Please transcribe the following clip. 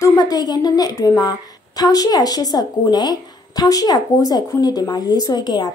သူမသေခင်2နှစ်အတွင်းမှာ1889နဲ့1890ခုနှစ်တွေမှာရေးဆွဲခဲ့တာ။